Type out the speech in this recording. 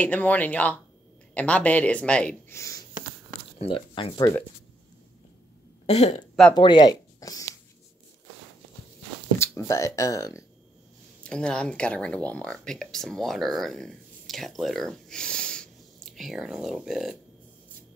In the morning, y'all. And my bed is made. Look, I can prove it. 5:48. But, and then I've got to run to Walmart, pick up some water and cat litter here in a little bit.